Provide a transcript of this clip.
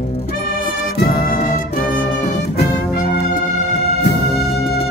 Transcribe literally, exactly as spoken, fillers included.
(no speech)